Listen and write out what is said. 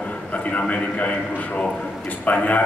Latinoamérica, incluso España.